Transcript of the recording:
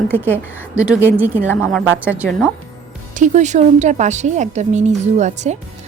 থেকে দুটো গেঞ্জি কিনলাম আমার বাচ্চার জন্য। ঠিক ওই শোরুমটার পাশেই একটা মিনি জু আছে।